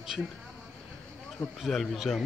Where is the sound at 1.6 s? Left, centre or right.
Centre.